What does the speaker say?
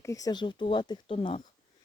Якихось жовтуватих тонах.